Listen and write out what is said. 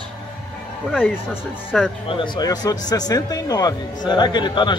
Por aí, 67. Olha só, eu sou de 69. Será que ele está na